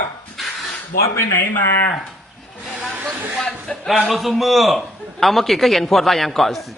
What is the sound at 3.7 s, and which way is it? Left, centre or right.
Speech, centre.